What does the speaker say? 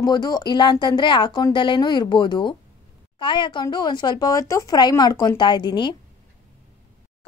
ಇಲ್ಲ ಅಂತಂದರೆ ಹಾಕೊಂಡ್ದಲೇ ಇರ್ಬೋದು. ಕಾಯಿ ಹಾಕ್ಕೊಂಡು ಒಂದು ಸ್ವಲ್ಪ ಹೊತ್ತು ಫ್ರೈ ಮಾಡ್ಕೊತಾ ಇದ್ದೀನಿ.